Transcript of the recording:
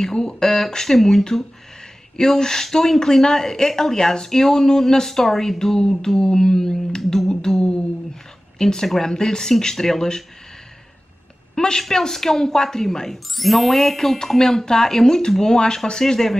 Gostei muito. Eu estou inclinada, aliás, eu no, na story do Instagram dei-lhe 5 estrelas, mas penso que é um 4,5. Não é aquele documentário, é muito bom, acho que vocês devem.